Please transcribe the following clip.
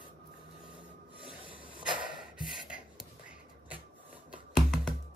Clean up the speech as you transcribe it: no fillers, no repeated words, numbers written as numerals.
(no speech)